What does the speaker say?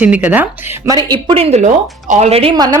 కదా. మరి ఇప్పుడు ఇందులో ఆల్రెడీ మనం